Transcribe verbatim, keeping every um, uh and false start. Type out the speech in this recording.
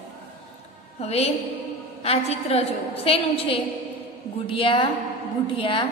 હવે આ ચિત્ર જો, શેનું છે? ગુડિયા ગુઢિયા.